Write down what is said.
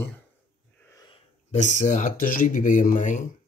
بس على التجريب يبين معي.